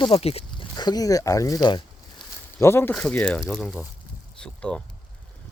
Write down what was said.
정도밖에 크기가 아닙니다. 요 정도 크기예요. 요 정도 쑥도.